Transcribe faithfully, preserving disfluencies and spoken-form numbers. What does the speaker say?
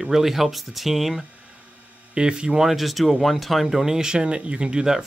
It really helps the team. If you want to just do a one-time donation, you can do that.